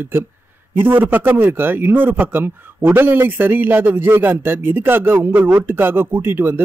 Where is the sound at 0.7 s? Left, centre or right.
Right.